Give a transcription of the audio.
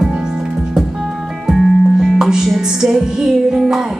You should stay here tonight.